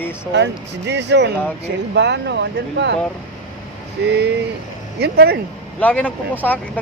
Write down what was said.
Si Jason, si Silvano, andyan pa. Wilbar. Si... Yun pa rin. Lagi nagpupo sa akin.